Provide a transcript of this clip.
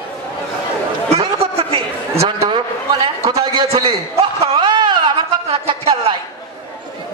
জন্টু, কোথায় গিয়েছিলি? আমার কথা খেয়াল নাই।